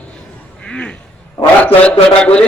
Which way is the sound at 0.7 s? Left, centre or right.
Left.